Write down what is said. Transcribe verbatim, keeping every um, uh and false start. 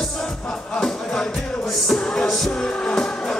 I gotta get away. Gotta shut it down.